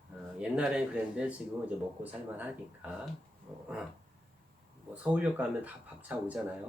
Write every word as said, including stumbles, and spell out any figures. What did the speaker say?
어, 옛날엔 그랬는데 지금은 이제 먹고 살만하니까 어, 뭐 서울역 가면 다 밥차 오잖아요.